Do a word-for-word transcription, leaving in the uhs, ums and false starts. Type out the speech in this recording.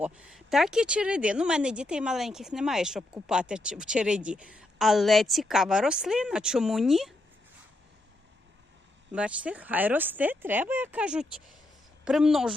Так і череди. Ну, у мене дітей маленьких немає, щоб купати в череді. Але цікава рослина, чому ні? Бачите, хай росте, треба, як кажуть, примножувати.